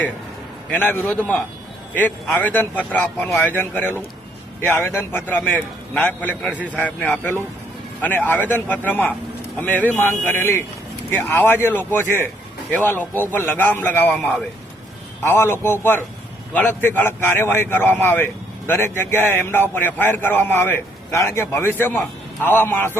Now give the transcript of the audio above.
એના વિરોધમાં એક આવેદનપત્ર આપવાનું આયોજન કરેલું. એ આવેદનપત્ર અમે નાયબ કલેક્ટરશ્રી સાહેબને આપેલું અને આવેદનપત્રમાં અમે એવી માંગ કરેલી કે આવા જે લોકો છે એવા લોકો ઉપર લગામ લગાવવામાં આવે, આવા લોકો ઉપર કડકથી કડક કાર્યવાહી કરવામાં આવે, દરેક જગ્યાએ એમના ઉપર એફઆઈઆર કરવામાં આવે, કારણ કે ભવિષ્યમાં આવા માણસો.